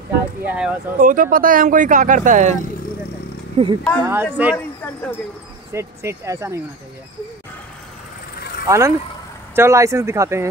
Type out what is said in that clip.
चाय पिया है बस। वो तो पता है हमको ही क्या करता है। सेट सेट ऐसा नहीं होना चाहिए। आनंद चलो लाइसेंस दिखाते हैं।